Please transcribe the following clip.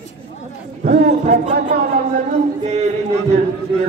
Bu toplanma alanlarının değeri nedir diye.